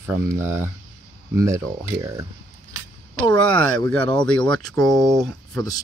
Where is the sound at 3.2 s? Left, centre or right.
Centre.